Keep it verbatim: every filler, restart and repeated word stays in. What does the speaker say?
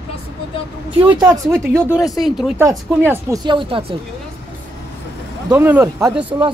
Și uitați, uite, eu doresc să intru, uitați, cum i-a spus, ia uitați-l. Domnilor, haideți să luați.